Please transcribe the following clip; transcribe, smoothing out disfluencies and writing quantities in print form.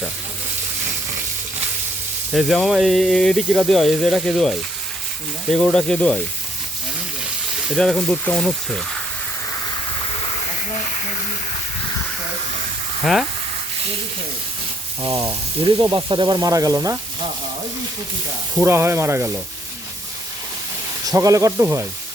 এই যে মামা, এটি কিরা দেওয়া? এই যে এটা কে দেওয়ায়? এই গরুটা কে দেওয়ায়? এটার এখন দুধ কেমন হচ্ছে? হ্যাঁ, ও এরই তো বাচ্চাটা এবার মারা গেল না? খুরা হয় মারা গেল। সকালে কতটুকু হয়?